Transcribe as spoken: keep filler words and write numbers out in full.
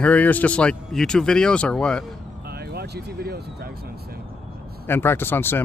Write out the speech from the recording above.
Harriers just like YouTube videos or what? I watch YouTube videos and practice on sim. And practice on sim.